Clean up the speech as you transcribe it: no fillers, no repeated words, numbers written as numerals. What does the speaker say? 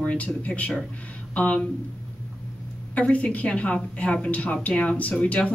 Into the picture. Everything can't happen top down, so we definitely